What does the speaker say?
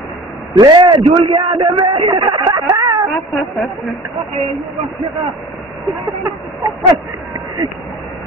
Le, jul gya de be.